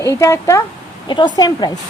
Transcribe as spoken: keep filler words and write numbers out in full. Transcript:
এইটা একটা, এটাও সেম প্রাইস।